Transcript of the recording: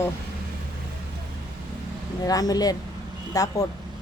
রামেলের দাপট।